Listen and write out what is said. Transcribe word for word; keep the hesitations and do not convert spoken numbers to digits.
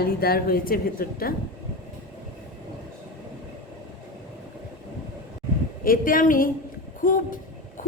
জালিদার হয়েছে ভেতরটা। এতে আমি খুব।